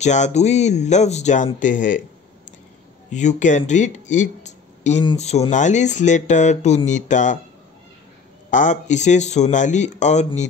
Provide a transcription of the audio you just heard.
जादुई लफ्ज़ जानते हैं। You can read it in Sonali's letter to Neeta. आप इसे सोनाली और।